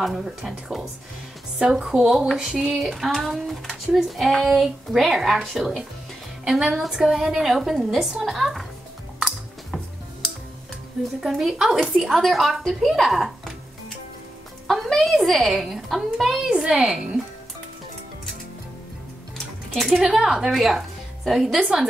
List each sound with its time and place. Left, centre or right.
0.0 s a woman's voice: centre
11.1 s a woman's voice: centre
11.8 s a woman's voice: centre
19.3 s music: centre
20.0 s speech: centre
21.5 s a woman's voice: centre